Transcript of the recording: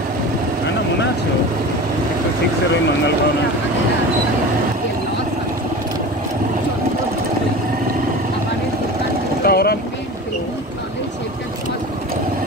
হ্যাঁ না, মনে আছে সেক্টর 6-এর ওই মঙ্গল ভবন। ওটা ওরা। চলে সেটা।